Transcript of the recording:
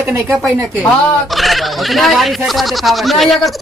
के नहीं के पहने के। हाँ। उतना भारी सेटवा दिखावा। नहीं, अगर।